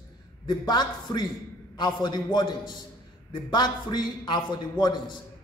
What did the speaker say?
The back three are for the wordings. The back three are for the wordings.